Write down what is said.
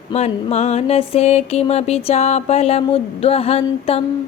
മന്മാനസേ കിമപി ചാപലമുദ്വഹന്തം.